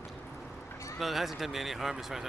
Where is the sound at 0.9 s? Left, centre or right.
Centre.